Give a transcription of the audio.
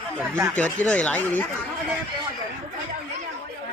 บินเจิดจีเลยหลายอีหลี